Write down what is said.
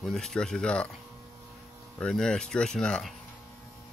When it stretches out. Right now it's stretching out.